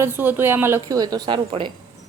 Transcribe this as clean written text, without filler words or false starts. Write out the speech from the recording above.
શું હતું એ આમાં લખ્યું હોય તો સારું પડે.